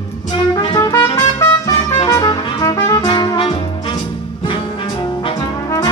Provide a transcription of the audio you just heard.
(no speech)